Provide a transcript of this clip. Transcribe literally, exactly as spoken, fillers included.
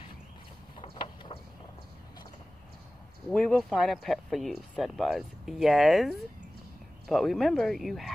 We will find a pet for you, said Buzz. Yes, but remember, you